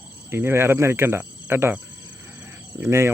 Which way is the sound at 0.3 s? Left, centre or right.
Right.